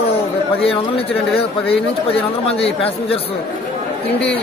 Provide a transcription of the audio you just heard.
1500 నుంచి 2000, 1000 నుంచి 1500 మంది ప్యాసింజర్స్ తిండి.